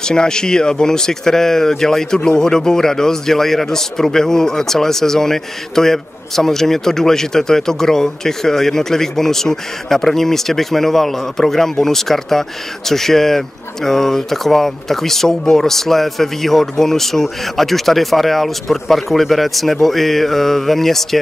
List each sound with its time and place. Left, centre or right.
0.0 s speech: centre